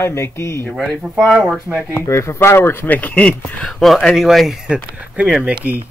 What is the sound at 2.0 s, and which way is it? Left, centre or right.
Speech, left.